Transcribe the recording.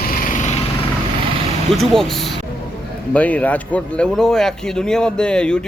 Gujju box ભાઈ, રાજકોટ લેવું ન હોય, આખી દુનિયામાં બે યુટ્યુબ.